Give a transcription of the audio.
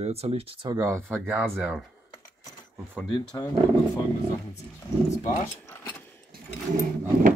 Der zerlegt Vergaser. Und von den Teilen kommen dann folgende Sachen ins Bad.